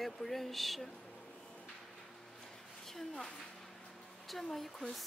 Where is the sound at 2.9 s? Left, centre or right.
Centre.